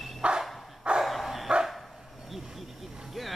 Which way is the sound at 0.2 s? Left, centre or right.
Right.